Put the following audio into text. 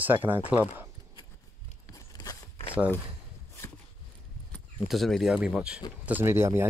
Second-hand club, so it doesn't really owe me much. It doesn't really owe me